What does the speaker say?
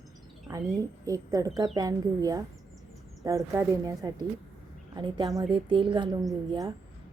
आणि एक तडका पॅन घेऊया तडका देण्यासाठी आणि त्यामध्ये तेल घालून घेऊया.